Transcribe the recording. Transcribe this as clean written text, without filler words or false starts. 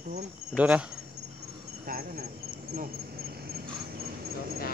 Ado dah.